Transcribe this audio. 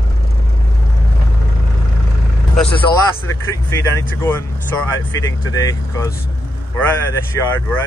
This is the last of the creep feed. I need to go and sort out feeding today because we're out of this yard, we're out.